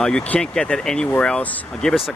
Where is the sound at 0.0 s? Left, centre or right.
Centre.